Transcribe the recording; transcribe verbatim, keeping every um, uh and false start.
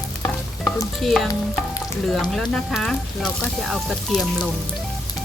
กุนเชียงเหลืองแล้วนะคะ เราก็จะเอากระเทียมลง